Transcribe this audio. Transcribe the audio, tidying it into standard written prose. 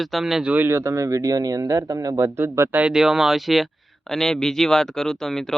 તમને જોઈ લો તમે વિડીયોની અંદર, તમને બધું જ બતાવી દેવામાં આવશે. અને બીજી વાત કરું તો મિત્રો.